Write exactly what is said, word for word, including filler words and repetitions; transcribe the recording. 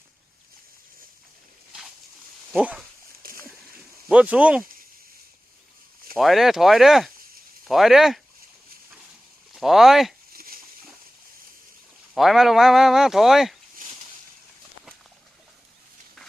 โอ้ บนสูง ถอยเด้ถอยเด้ ถอยเด้ ถอย ถอยมาลงมามามาถอย